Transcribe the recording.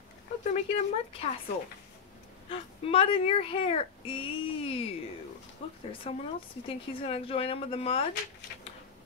Look, they're making a mud castle. Mud in your hair. Ew. Look, there's someone else. You think he's going to join them with the mud?